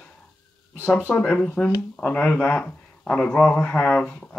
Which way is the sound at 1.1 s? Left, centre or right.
Centre.